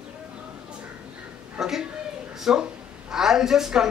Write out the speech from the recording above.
Okay, so I'll just